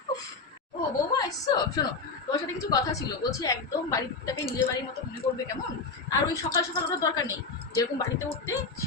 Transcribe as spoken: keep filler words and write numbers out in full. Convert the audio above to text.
উফ, ও বৌমা এসছো, শোনো তোমার সাথে কিছু কথা ছিল। বলছি একদম বাড়িটাকে নিজের বাড়ির মতো মনে করবে কেমন? আর ওই সকাল সকাল ওঠার দরকার নেই, যেরকম বাড়িতে উঠতে।